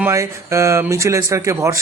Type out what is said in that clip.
Mitchell স্টার্ককে ভরসা।